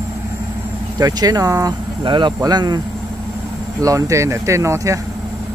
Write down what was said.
Cho chế nó lỡ là bỏ lăng lòn trên để tên nó thế.